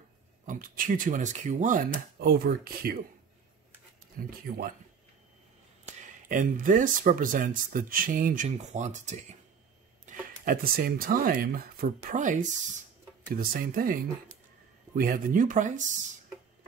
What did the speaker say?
Q2 minus Q1 over Q and Q1. And this represents the change in quantity. At the same time, for price, do the same thing. We have the new price.